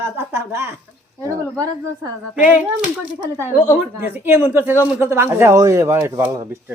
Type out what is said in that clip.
এগুলো বরাদ্দ ছাড়া যাতা এমন করছে খালি তাই। এমন করছে, এমন করতে ভাঙবো। আচ্ছা, ওই এবার একটু ভালো 20।